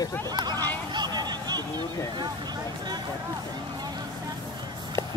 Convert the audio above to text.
Okay.